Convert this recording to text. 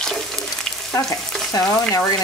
Okay, so now we're going